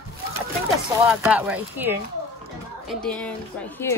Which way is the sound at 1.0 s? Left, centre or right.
Centre.